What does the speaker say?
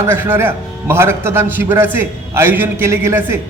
असणाऱ्या महारक्तदान शिबिराचे आयोजन केले गेल्याचे.